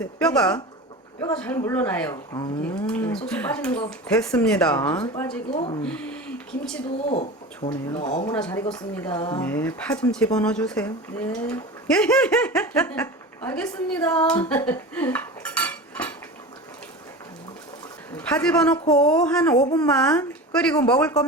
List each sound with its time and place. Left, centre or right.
0.0 s speech: centre
1.6 s speech: centre
5.5 s speech: left
7.1 s speech: left
14.7 s cutlery: centre
18.2 s speech: centre